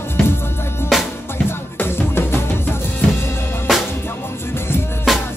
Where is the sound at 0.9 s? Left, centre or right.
Centre.